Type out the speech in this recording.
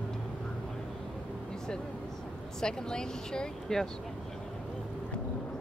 You said second lane, Sherry? Yes.